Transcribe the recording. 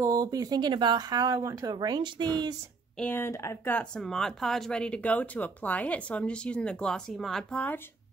We'll be thinking about how I want to arrange these, and I've got some Mod Podge ready to go to apply it, so I'm just using the glossy Mod Podge.